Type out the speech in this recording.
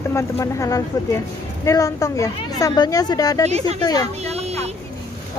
Teman-teman halal food ya. Ini lontong ya. Sambalnya sudah ada di situ ya.